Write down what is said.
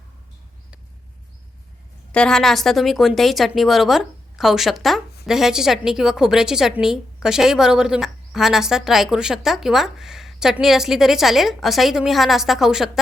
तर हा नाश्ता तुम्ही कोणत्याही चटणीबरोबर खाऊ शकता. दह्याची चटणी किंवा खोबऱ्याची चटणी कशाही बरोबर तुम्ही हा नाश्ता ट्राय करू शकता किंवा चटणी नसली तरी चालेल, असाही तुम्ही हा नाश्ता खाऊ शकता.